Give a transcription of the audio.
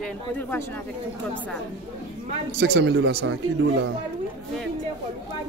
Kote l pral jwenn avèk tout kòb sa? 500 000 dola sa, ki dola? Vèt.